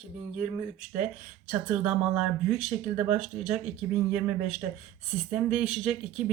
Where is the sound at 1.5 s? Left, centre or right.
Centre.